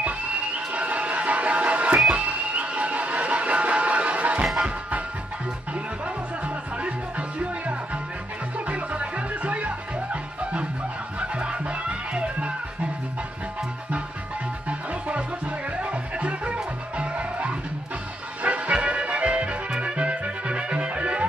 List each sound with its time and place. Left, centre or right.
0.0 s music: right
6.4 s music: right
11.1 s music: right
14.7 s music: right